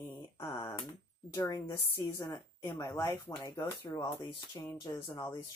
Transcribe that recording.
During this season in my life, when I go through all these changes and all these